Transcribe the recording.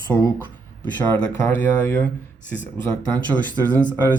Soğuk, dışarıda kar yağıyor. Siz uzaktan çalıştırdığınız aracı.